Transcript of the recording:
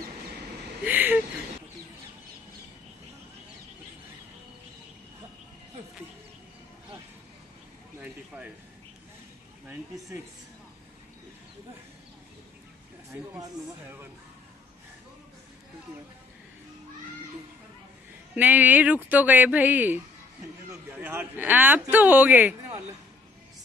95, 96, 97। नहीं नहीं, रुक तो गए भाई, आप तो हो गए।